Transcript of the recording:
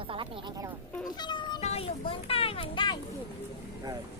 ซอรัสนี่แองไคโล เราอยู่บนใต้มันได้สิ ใช่